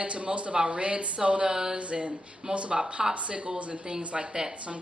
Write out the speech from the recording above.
To most of our red sodas and most of our popsicles and things like that. So I'm